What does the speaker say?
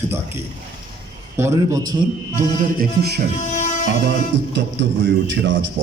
তাকে। পরের বছর 2021 সালে আবার উত্তপ্ত হয়ে ওঠে রাজপথ।